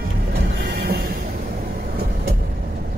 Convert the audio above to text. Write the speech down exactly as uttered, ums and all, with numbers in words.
(no speech)